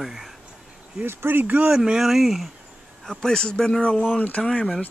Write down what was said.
He's pretty good, man. That place has been there a long time, and it's